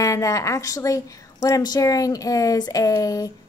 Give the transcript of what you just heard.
And actually, what I'm sharing is a